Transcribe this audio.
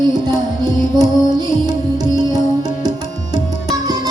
তারে বলে দিও।